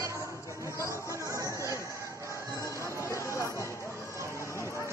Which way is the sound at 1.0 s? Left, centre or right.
Right.